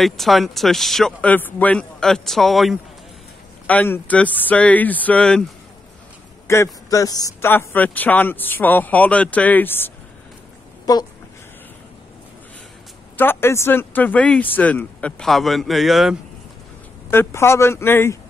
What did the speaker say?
They tend to shut of winter time and the season, give the staff a chance for holidays. But that isn't the reason, apparently. Apparently,